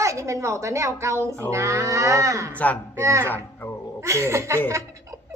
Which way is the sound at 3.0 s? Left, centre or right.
Right.